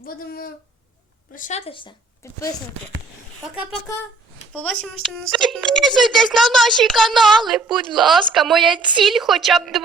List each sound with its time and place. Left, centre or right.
0.0 s a sound: left
1.4 s a woman's voice: left; by 2.4 s centre
5.0 s speech: centre